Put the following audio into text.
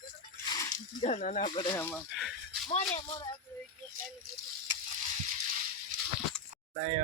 નાના પડે આમાં. મોરે મોરે.